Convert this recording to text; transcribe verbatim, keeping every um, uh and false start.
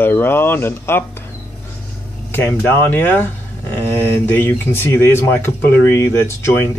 Around and up, came down here, and there you can see there's my capillary that's joined.